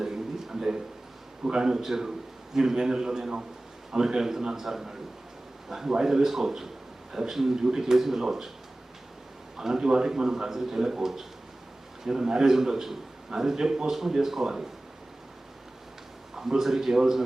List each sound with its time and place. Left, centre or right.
0.0 s a sound: centre
1.5 s a man's voice: right
9.6 s a man's voice: centre
16.3 s a man's voice: centre